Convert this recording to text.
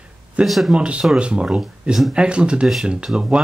This Edmontosaurus model is an excellent addition to the